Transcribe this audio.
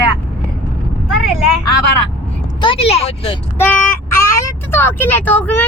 പറയല്ലേ? ആ, പറ. തോറ്റില്ലേ? തോറ്റ്, തോറ്റ്. അയാളത്ത് തോക്കില്ലേ? തോക്കുന്ന.